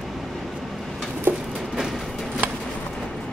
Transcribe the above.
(no speech)